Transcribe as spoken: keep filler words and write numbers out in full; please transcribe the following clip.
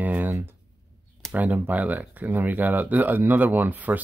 And Brandon Bielak. And then we got a, another one first.